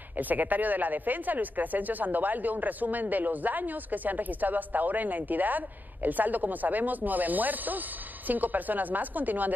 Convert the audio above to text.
El secretario de la Defensa, Luis Crescencio Sandoval, dio un resumen de los daños que se han registrado hasta ahora en la entidad. El saldo, como sabemos, 9 muertos, 5 personas más continúan.